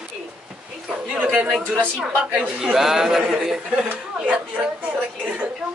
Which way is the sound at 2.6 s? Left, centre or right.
Centre.